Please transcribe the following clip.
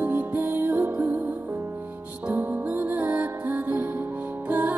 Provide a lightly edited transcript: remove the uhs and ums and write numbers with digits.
ぎてゆく人の中で。